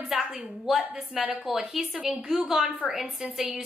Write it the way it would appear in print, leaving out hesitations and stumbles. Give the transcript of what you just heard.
Exactly what this medical adhesive. In Goo Gone, for instance, they use